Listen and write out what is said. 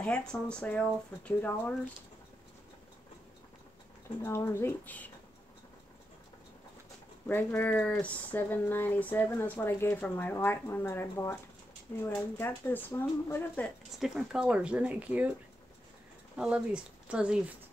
Hat's on sale for $2. $2 each. Regular $7.97. That's what I gave for my white one that I bought. Anyway, I've got this one. Look at that. It's different colors. Isn't it cute? I love these fuzzy